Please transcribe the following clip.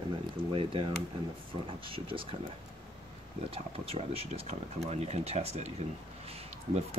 And then you can lay it down, and the front hooks should just kind of, the top hooks rather, should just kind of come on. You can test it. You can lift